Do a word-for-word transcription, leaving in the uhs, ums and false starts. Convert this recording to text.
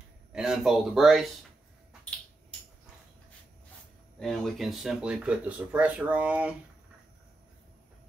And unfold the brace. And we can simply put the suppressor on.